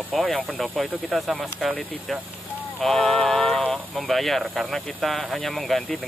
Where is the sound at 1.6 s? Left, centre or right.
Centre.